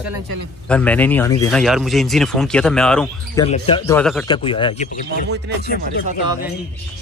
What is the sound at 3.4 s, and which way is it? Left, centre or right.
Speech, centre.